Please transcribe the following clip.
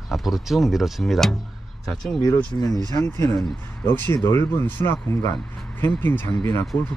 앞으로 쭉 밀어줍니다. 자, 쭉 밀어주면 이 상태는 역시 넓은 수납 공간, 캠핑 장비나 골프